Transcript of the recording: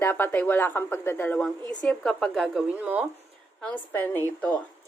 Dapat ay wala kang pagdadalawang isip kapag gagawin mo ang spell na ito.